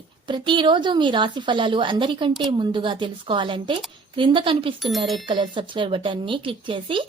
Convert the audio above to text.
ప్రతిరోజు మీ రాశి ఫలాలు అందరికంటే ముందుగా తెలుసుకోవాలంటే క్రింద కనిపిస్తున్న red colour subscribe button ని క్లిక్ చేసి.